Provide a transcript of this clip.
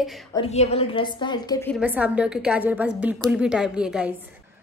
और ये वाला ड्रेस पहन के फिर मैं सामने हूँ, क्योंकि आज मेरे पास बिल्कुल भी टाइम नहीं है गाइज।